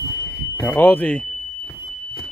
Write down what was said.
Now all the